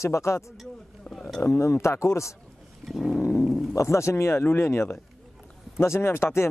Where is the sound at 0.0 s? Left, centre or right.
Left.